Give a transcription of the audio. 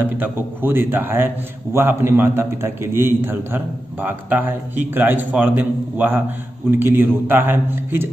पिता को खो देता है, वह अपने माता पिता के लिए इधर उधर भागता है। He cries for them, वह उनके लिए रोता है। His